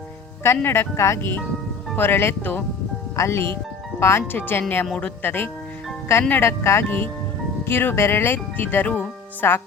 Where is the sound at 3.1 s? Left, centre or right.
Left.